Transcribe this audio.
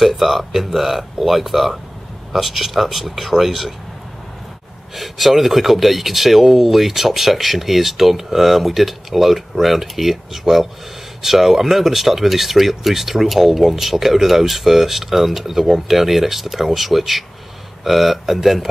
Fit that in there like that. That's just absolutely crazy. So another quick update, you can see all the top section here is done. We did a load around here as well. So I'm now going to start doing these through-hole ones. So I'll get rid of those first, and the one down here next to the power switch, and then